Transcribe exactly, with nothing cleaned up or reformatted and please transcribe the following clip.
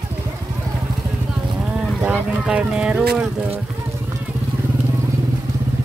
Ayan, daming karnero.